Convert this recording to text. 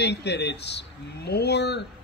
Think that it's more